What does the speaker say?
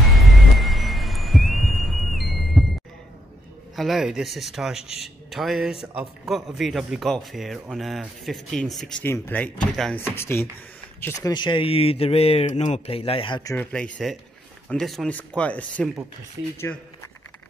Hello, this is Taj Tyres. I've got a VW Golf here on a 1516 plate, 2016. Just going to show you the rear number plate light, how to replace it. On this one it's quite a simple procedure.